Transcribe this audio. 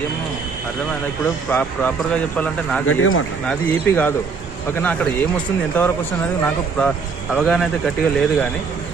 ఏమో అర్థమైందా? ఇప్పుడు ప్రాపర్గా చెప్పాలంటే నాది ఏపీ కాదు, ఓకేనా? అక్కడ ఏమొస్తుంది, ఎంతవరకు వస్తుంది అనేది నాకు అవగాహన అయితే గట్టిగా లేదు. కానీ.